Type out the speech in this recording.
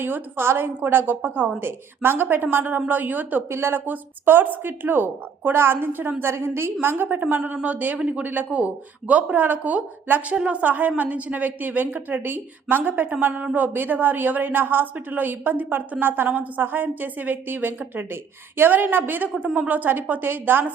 Youth following కూడా గొప్పగా ఉంది. మంగపేట మండలంలో యూత్ పిల్లలకు స్పోర్ట్స్ కిట్లు కూడా అందించడం జరిగింది. మంగపేట మండలంలో దేవుని గుడిలకు, గోపురాలకు లక్షల్లో సహాయం అందించిన వ్యక్తి వెంకటరెడ్డి. మంగపేట మండలంలో బీదవారు ఎవరైనా హాస్పిటల్లో ఇబ్బంది పడుతున్నా తన వంతు సహాయం చేసే వ్యక్తి వెంకటరెడ్డి. ఎవరైనా బీద కుటుంబంలో చనిపోతే దాన